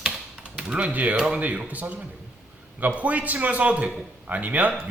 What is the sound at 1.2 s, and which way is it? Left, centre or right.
Speech, centre.